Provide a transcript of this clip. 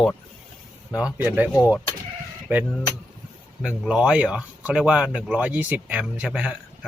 ด เนาะเปลี่ยนไดโอด เป็น 100เหรอเขาเรียกว่า 120 แอมป์ใช่ไหมฮะ